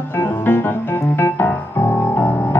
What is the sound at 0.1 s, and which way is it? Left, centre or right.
Music, left.